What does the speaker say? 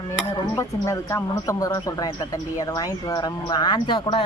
மீன் ரொம்ப சின்னதுக்கா 350 ரூபா சொல்கிறேன் தம்பி. அதை வாங்கிட்டு வர ஆஞ்சா கூட.